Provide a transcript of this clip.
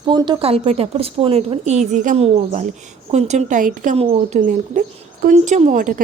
స్పూన్తో కలిపేటప్పుడు స్పూన్ అనేటువంటి ఈజీగా మూవ్ అవ్వాలి. కొంచెం టైట్గా మూవ్ అవుతుంది అనుకుంటే కొంచెం వాటర్.